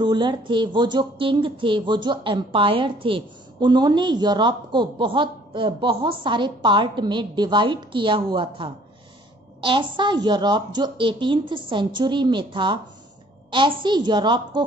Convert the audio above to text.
Ruler थे, वो जो किंग थे, वो जो एम्पायर थे, उन्होंने यूरोप को बहुत बहुत सारे पार्ट में डिवाइड किया हुआ था। ऐसा यूरोप जो 18th century में था, ऐसे यूरोप को।